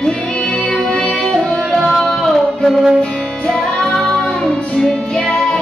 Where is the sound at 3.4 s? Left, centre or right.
Centre.